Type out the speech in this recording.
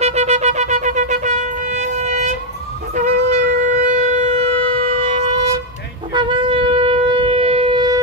(no speech)